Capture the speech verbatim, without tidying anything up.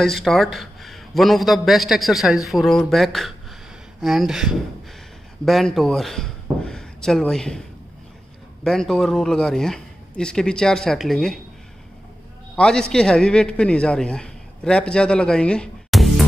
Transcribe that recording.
Start. One of the best exercise for our back and bent over. चल भाई, bent over रो लगा रहे हैं। इसके भी चार सेट लेंगे आज। इसके हैवी वेट पे नहीं जा रहे हैं, रैप ज़्यादा लगाएंगे।